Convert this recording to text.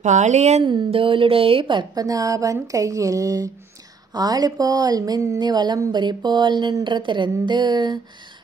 பாளியந்தோளுடை பற்பநாபன் கையில் ஆளி போல் மின்னி வலம்புரி போல் நின்று திறந்து.